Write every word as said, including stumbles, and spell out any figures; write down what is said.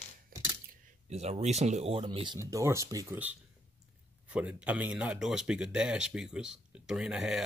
Is I recently ordered me some door speakers for the, I mean not door speaker, dash speakers, the three and a half.